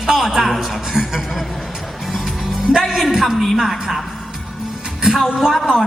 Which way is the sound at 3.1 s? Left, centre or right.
Centre.